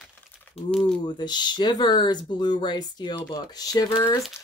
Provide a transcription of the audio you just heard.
Ooh, the Shivers Blu-ray Steelbook. Shivers.